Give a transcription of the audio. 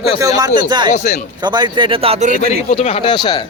কেউ মারতে চায়? ভালো আছেন? সবাই তো এটা তো আদরের এবারে কি প্রথমে হাটে আসা?